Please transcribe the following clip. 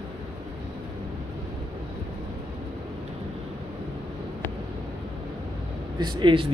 This is